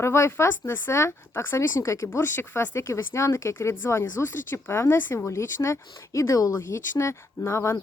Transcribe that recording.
Коровай Фест несе так самісінько, як і Борщик Фест, як і весняники, як і різдвяні зустрічі, певне символічне ідеологічне навантаження.